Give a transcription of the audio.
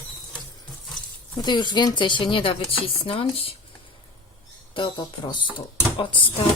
Gdy już więcej się nie da wycisnąć, to po prostu odstawiam.